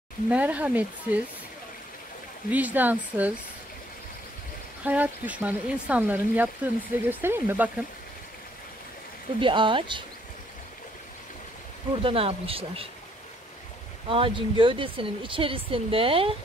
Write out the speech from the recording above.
Merhametsiz, vicdansız, hayat düşmanı insanların yaptığını size göstereyim mi? Bakın. Bu bir ağaç. Burada ne yapmışlar? Ağacın gövdesinin içerisinde.